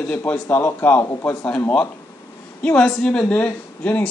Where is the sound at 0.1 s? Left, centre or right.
Left.